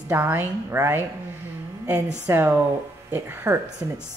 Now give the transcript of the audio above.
Dying, right? Mm-hmm. And so it hurts and it's